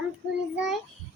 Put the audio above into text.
ফুল।